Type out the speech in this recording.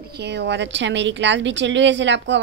देखिए बहुत अच्छा है, मेरी क्लास भी चल रही है इसलिए आपको।